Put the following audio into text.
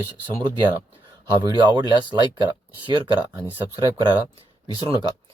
समृद्धी आणा. हा व्हिडिओ आवडल्यास लाईक करा, शेअर करा आणि सबस्क्राईब करायला विसरू नका.